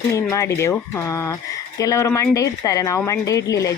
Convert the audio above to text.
Clean ಮಾಡಿದೆವು. ಕೆಲವರು ಮಂಡೆ ಇಡ್ತಾರೆ, ನಾವು ಮಂಡೆ ಇಡಲಿಲ್ಲ.